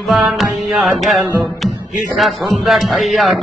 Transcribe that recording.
বানাইয়া গেল, কি শাসন দেখাইয়া।